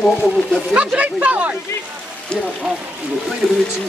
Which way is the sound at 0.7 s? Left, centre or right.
Centre.